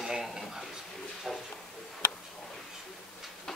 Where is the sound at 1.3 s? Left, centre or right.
Centre.